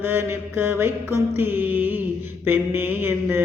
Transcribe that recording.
நிற்க வைக்கும் தீ, பெண்ணே என்ன.